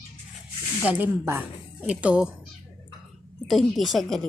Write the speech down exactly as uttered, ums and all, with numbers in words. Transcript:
Galimba. Ito, ito hindi siya galimba.